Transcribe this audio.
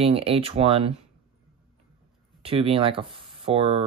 Being H1, 2 being like a 4.